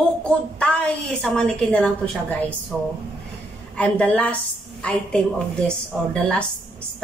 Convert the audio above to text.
Bukod tayo sa manikin na lang to siya, guys. So, I'm the last item of this or the last.